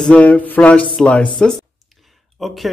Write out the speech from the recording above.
Fresh slices. Okay.